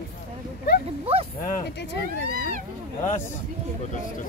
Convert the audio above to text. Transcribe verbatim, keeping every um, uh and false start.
The bus. Ja. Was?